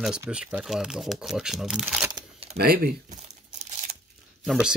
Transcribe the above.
This booster pack will have the whole collection of them. Maybe. Number